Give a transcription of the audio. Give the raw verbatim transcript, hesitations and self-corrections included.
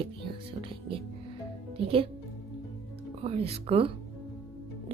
यहाँ से उठाएंगे, ठीक है, और इसको।